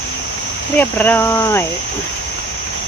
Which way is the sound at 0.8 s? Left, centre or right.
Centre.